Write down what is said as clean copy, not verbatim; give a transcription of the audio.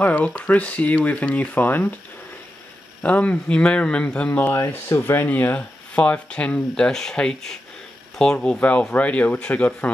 Hi all, Chris here with a new find. You may remember my Sylvania 510-H portable valve radio, which I got from